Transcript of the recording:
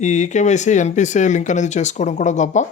ఈ eKYC NPCI link అనేది చేసుకోవడం కూడా గొప్ప.